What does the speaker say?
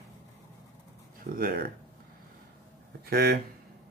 to there. Okay.